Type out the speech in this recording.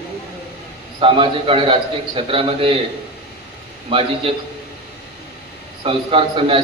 सामाजिक आणि राजकीय क्षेत्रामध्ये माझी जे संस्कार.